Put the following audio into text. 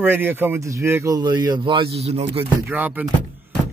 Radio come with this vehicle. The visors are no good. They're dropping.